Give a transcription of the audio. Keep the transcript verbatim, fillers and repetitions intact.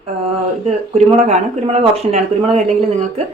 ഇത് കുരുമുളകാണ്. കുരുമുളക് ഓപ്ഷനിലാണ്. കുരുമുളക് അല്ലെങ്കിൽ നിങ്ങൾക്ക്.